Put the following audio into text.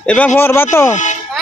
এবার পড়বা তো?